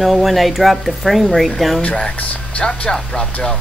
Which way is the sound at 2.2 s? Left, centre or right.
Left.